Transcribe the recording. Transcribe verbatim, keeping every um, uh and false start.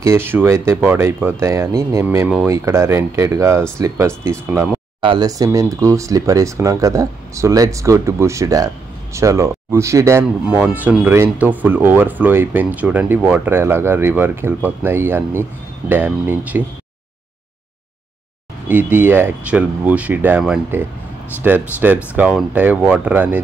కే shoe అయితే పాడైపోతాయని నేను మేము ఇక్కడ రెంటెడ్గా స్లిప్పర్స్ తీసుకున్నాము. ఆలస్యం ఎందుకు, స్లిప్పర్ వేసుకున్నాం కదా. So let's go to Bhushi Dam. చలో. Bhushi dam monsoon రెయిన్తో full overflow అయిపోయింది చూడండి. వాటర్ ఎలాగా రివర్కి వెళ్ళిపోతున్నాయి అన్ని డ్యామ్ నుంచి. ఇది actual Bhushi dam అంటే స్టెప్స్ స్టెప్స్గా ఉంటాయి వాటర్ అనేది.